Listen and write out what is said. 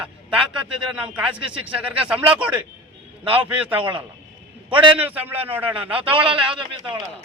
ತಾಕತ್ತಿದ್ರೆ ನಮ್ಮ ಖಾಸಗಿ ಶಿಕ್ಷಕರಿಗೆ ಸಂಬಳ ಕೊಡಿ, ನಾವು ಫೀಸ್ ತಗೊಳ್ಳಲ್ಲ. ಕೊಡಿ ನೀವು ಸಂಬಳ, ನೋಡೋಣ. ನಾವು ತಗೊಳ್ಳಲ್ಲ, ಯಾವುದೇ ಫೀಸ್ ತಗೊಳ್ಳಲ್ಲ.